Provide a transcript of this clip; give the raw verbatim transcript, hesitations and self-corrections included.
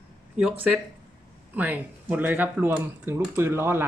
ยกเซต ใหม่หมดเลยครับ รวมถึงลูกปืนล้อหลัง